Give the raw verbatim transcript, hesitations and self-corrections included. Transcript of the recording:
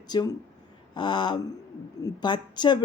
പച്ച.